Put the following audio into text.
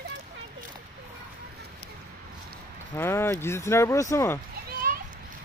Ha, gizli tünel burası mı? Evet.